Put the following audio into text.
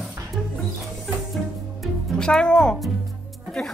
Basahin mo!